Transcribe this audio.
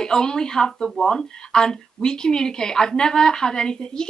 I only have the one, and we communicate. I've never had anything. You